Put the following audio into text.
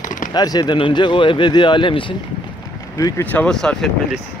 Her şeyden önce o ebedi alem için büyük bir çaba sarf etmeliyiz.